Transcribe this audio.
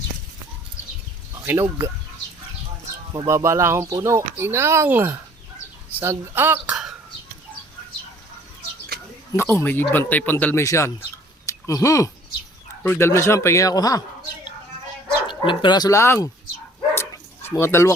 Hinog. Mababa lang ang puno. Inang! Sagak! Nako, may bantay pang Dalmatian. Roy, Dalmatian, pahingi ako ha. Ilang piraso lang. Mga dalawa.